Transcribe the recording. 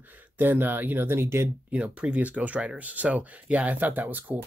than he did, you know, previous Ghost Riders. So yeah, I thought that was cool.